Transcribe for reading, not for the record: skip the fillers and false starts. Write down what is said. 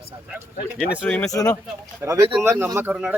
ಏನ್ ಹೆಸರು ನಿಮ್ಮ ಹೆಸರು? ರವಿಕುಮಾರ್, ನಮ್ಮ ಕರುನಾಡ.